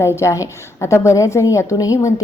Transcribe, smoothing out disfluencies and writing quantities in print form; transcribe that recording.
करायचे आहे. आता बऱ्याच जणी यातूनही म्हणतील.